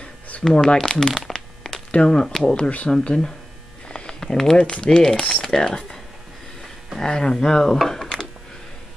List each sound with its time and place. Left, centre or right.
0.4 s speech: centre
1.3 s a sound: centre
2.0 s speech: centre
2.9 s speech: left
3.9 s a sound: left
4.2 s speech: centre
7.0 s speech: centre